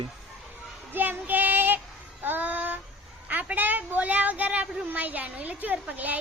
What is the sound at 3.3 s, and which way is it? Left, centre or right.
Speech, right.